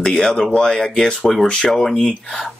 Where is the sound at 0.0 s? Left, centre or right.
Centre.